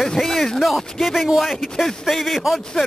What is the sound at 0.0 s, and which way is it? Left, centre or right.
Speech, centre.